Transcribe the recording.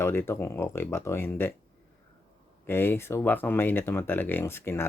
Ako dito kung okay ba to, hindi. Okay, so baka mainit naman talaga yung skin natin.